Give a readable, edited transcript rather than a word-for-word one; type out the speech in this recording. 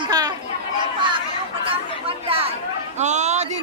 ค่ะ อ๋อที่